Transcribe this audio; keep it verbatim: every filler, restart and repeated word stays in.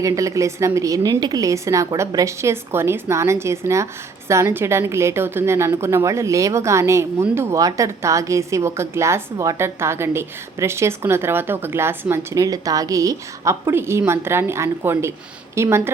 గంటలకు లేసినా, మీరు ఎన్నింటికి లేసినా కూడా బ్రష్ చేసుకొని స్నానం చేసినా, స్నానం చేయడానికి లేట్ అవుతుంది అని అనుకున్న వాళ్ళు లేవగానే ముందు వాటర్ తాగేసి ఒక గ్లాస్ వాటర్ తాగండి. బ్రష్ చేసుకున్న తర్వాత ఒక గ్లాస్ మంచినీళ్ళు తాగి అప్పుడు ఈ మంత్రాన్ని అనుకోండి. ఈ మంత్రం.